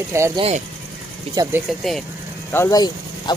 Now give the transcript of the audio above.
ठहर जाएं। पीछे आप देख सकते हैं राहुल भाई।